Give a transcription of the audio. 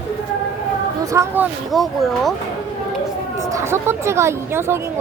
또 산 건 이거고요. 다섯 번째가 이 녀석인 것.